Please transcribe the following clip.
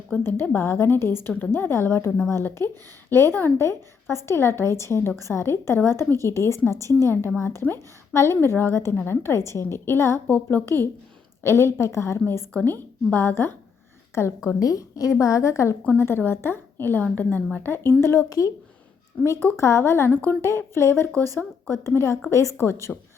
కలుపుకొని తింటే బాగానే టేస్ట్ ఉంటుంది. అది అలవాటు ఉన్న వాళ్ళకి. లేదు అంటే ఫస్ట్ ఇలా ట్రై చేయండి ఒకసారి, తర్వాత మీకు ఈ టేస్ట్ నచ్చింది అంటే మాత్రమే మళ్ళీ మీరు రాగా తినడానికి ట్రై చేయండి. ఇలా పోపులోకి వెల్లుల్లిపాయ కారం వేసుకొని బాగా కలుపుకోండి. ఇది బాగా కలుపుకున్న తర్వాత ఇలా ఉంటుందన్నమాట. ఇందులోకి మీకు కావాలనుకుంటే ఫ్లేవర్ కోసం కొత్తిమీర ఆకు వేసుకోవచ్చు.